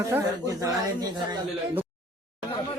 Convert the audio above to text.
जे जळाले ते घर आहे.